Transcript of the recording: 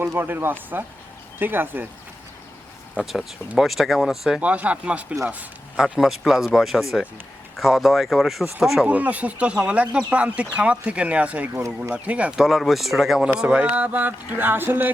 বডির বাচ্চা, ঠিক আছে। আচ্ছা আচ্ছা, বয়সটা কেমন আছে? বয়স 8 মাস প্লাস। 8 মাস প্লাস বয়স আছে। খাওয়া দাওয়া একেবারে সুস্থ সবল? সম্পূর্ণ সুস্থ সবল, একদম প্রান্তিক খামার থেকে নিয়ে আসা এই গরুগুলা, ঠিক আছে। তলার বৈশিষ্ট্যটা কেমন আছে ভাই? আবার আসলে।